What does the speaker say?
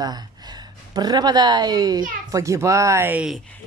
Пропадай, погибай.